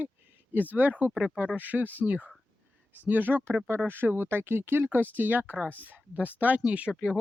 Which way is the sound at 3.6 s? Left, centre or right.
Right.